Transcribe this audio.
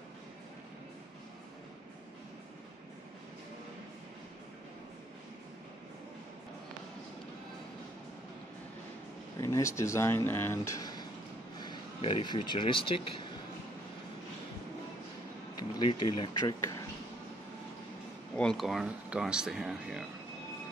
Very nice design and very futuristic, completely electric. All cars they have here.